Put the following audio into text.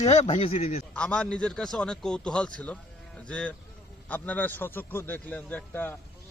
ভেঙে ছিঁড়ে দিয়েছে। আমার নিজের কাছে অনেক কৌতূহল ছিল যে আপনারা সচক্ষু দেখলেন যে একটা